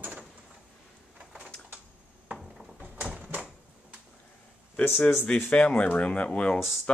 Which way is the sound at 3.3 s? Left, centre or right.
Right.